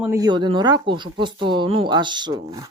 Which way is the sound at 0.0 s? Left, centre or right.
Centre.